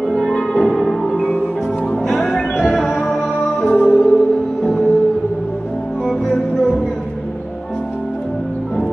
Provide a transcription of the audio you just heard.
And bow or been broken.